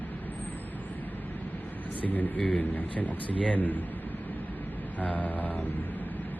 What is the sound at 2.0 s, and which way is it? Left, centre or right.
Speech, left.